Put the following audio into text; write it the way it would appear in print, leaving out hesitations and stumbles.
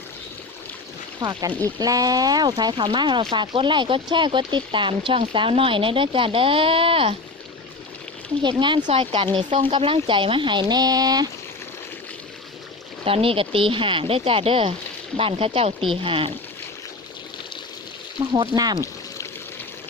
พ้อกันอีกแล้ว ใครเข้ามาเราฝากกดไลค์กดแชร์กดติดตามช่องสาวน้อยในเด้อจ้าเด้อ เฮ็ดงานซอยกันนี่ส่งกำลังใจมาให้แน่ ตอนนี้ก็ตี 5เด้อจ้าเด้อ บ้านเขาเจ้าตี 5 มาหดน้ำ